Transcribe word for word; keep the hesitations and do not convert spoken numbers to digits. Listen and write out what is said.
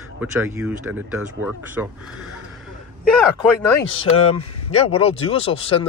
which I used, and it does work. So yeah, quite nice. Um, yeah, what I'll do is I'll send